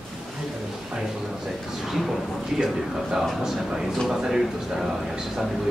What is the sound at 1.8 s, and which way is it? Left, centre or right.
A man's voice, centre.